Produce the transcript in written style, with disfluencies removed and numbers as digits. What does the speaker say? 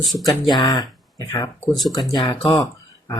สุกัญญานะครับ คุณสุกัญญาก็